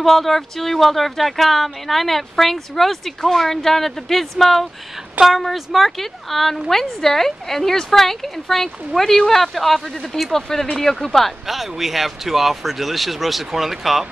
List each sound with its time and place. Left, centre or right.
0.0 s a woman's voice: centre
11.4 s speech: centre